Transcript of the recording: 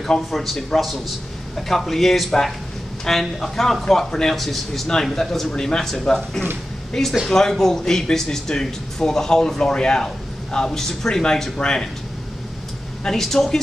Conference in Brussels a couple of years back, and I can't quite pronounce his name, but that doesn't really matter, but he's the global e-business dude for the whole of L'Oreal, which is a pretty major brand. And he's talking